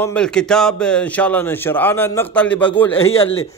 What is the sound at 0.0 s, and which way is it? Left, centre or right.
A man's voice, centre.